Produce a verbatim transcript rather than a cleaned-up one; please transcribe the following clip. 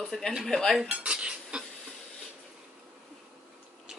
At the end of my life.